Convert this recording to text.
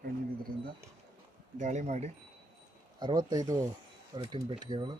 ಕಂಡಿದ್ದರಿಂದ ದಾಳಿ ಮಾಡಿ 65 ರಟ್ಟಿನ ಪೆಟ್ಟಿಗೆಗಳು.